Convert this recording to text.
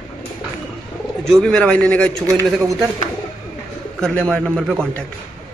तो जो भी मेरा भाई लेने का इच्छुक हो इनमें से कबूतर, कर ले हमारे नंबर पे कांटेक्ट।